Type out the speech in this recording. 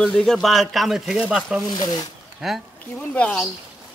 কামে থেকে বাঁচবা মন করে। হ্যাঁ কি বলবেন?